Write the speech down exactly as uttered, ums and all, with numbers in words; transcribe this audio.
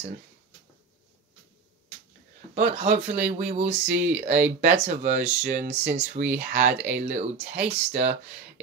But hopefully we will see a better version since we had a little taster.